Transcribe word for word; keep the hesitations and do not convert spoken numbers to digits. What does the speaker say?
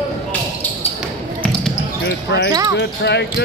Good, Trey. Good, Trey. Good.